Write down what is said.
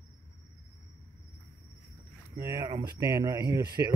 Yeah, I'm gonna stand right here, sit.